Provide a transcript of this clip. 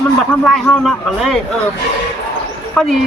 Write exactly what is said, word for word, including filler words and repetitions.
มันบ่ทำลายเฮาเนาะก็เลย เออ พอดี